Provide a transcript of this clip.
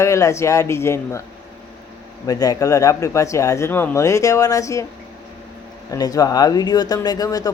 આવેલા છે આ ડિઝાઇનમાં. બધા કલર આપણી પાસે હાજરમાં મળી રહેવાના છે. અને જો આ વિડીયો તમને ગમે તો.